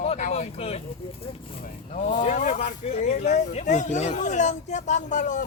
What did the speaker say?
นี่พี่น้อง มือลังเจ๊บังบาลอ